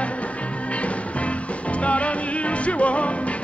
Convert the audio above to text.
It's not unusual.